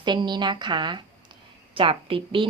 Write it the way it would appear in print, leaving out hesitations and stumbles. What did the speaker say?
เส้นนี้นะคะ จับริบบิ้น